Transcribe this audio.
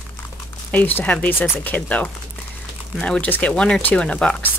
I used to have these as a kid though, and I would just get one or two in a box.